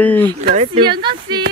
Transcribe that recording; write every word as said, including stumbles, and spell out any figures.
Xiên có gì.